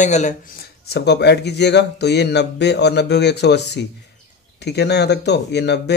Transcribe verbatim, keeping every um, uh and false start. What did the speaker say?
Angle है, सबको आप ऐड कीजिएगा तो ये नब्बे और नब्बे हो गया एक सौ अस्सी, ठीक है ना, यहाँ तक। तो ये नब्बे।